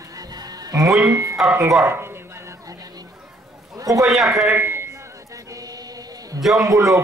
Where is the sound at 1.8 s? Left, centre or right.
Right.